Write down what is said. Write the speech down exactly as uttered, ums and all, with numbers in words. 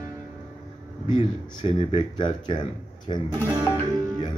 Bir seni beklerken kendime.